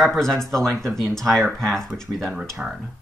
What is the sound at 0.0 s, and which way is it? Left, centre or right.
Speech, centre.